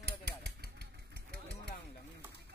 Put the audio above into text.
Ulang, ulang.